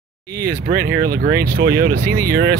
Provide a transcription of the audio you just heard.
Hey, it's Brent here at LaGrange Toyota. Seeing that you're